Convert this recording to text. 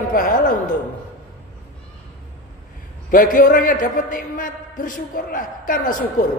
Pahala untukmu. Bagi orang yang dapat nikmat, bersyukurlah, karena syukur.